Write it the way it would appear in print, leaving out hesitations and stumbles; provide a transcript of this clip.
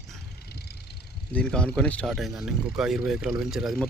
దీనికి ఆనుకొని స్టార్ట్ అయిందండి. ఇంకొక 20 ఎకరాల వెంచర్ అది.